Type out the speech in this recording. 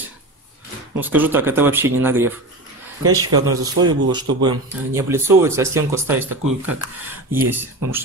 Ну, скажу так, это вообще не нагрев. Заказчика одно из условий было, чтобы не облицовывать, а стенку оставить такую, как есть. Потому что